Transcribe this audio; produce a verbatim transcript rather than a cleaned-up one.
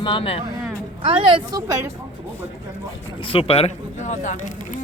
Mamy. Ale super. Super. Woda.